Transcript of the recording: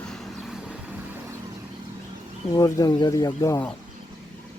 વરજંગરિયા ગામ.